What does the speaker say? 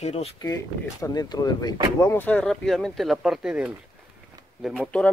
Que están dentro del vehículo. Vamos a ver rápidamente la parte del motor.